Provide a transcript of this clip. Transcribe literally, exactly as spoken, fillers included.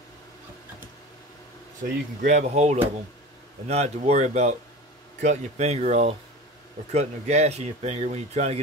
So you can grab a hold of them and not have to worry about cutting your finger off or cutting a gash in your finger when you're trying to get.